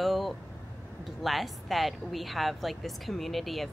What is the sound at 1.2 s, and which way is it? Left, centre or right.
Speech, centre.